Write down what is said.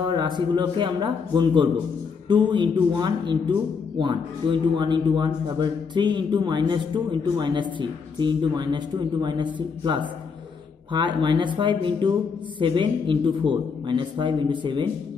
রাশিগুলোকে আমরা গুণ করব। 2 into 1 into 1, 2 into 1 into 1, তারপর 3 into -2 into -3, 3 into -2 into -3 plus 5 -5 into 7 into 4, -5 into 7।